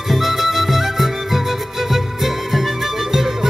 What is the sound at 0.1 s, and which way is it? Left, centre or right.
Music, centre.